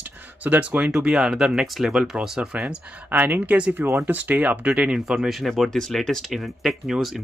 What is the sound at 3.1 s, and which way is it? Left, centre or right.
Speech, right.